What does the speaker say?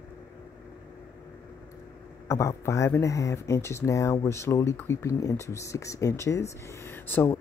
About 5.5 inches now. We're slowly creeping into 6 inches. So